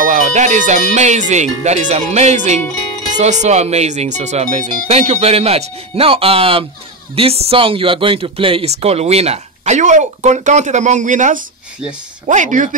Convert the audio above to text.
Wow, that is amazing. That is amazing. So, so amazing. So, so amazing. Thank you very much. Now, this song you are going to play is called Winner. Are you counted among winners? Yes. Why do you